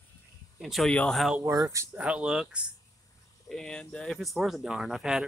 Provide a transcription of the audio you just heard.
And show you all how it works, how it looks, and if it's worth a darn. I've had it.